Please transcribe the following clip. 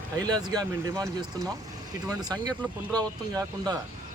ఐలాజ్గా మేము డిమాండ్ చేస్తున్నాం. ఇటువంటి సంఘటనలు పునరావృతం కాకుండా.